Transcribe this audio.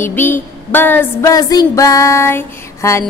Bee buzz buzzing by. Honey.